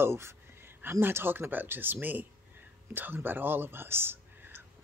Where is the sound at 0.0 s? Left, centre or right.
Right.